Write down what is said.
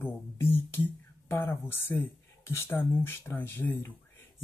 BIC para você que está no estrangeiro.